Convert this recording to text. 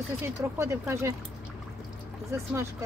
Сусід проходив, каже, засмажка.